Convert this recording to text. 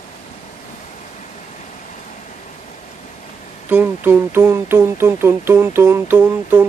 Tun, tun, tun, tun, tun, tun, tun, tun, tun, tun.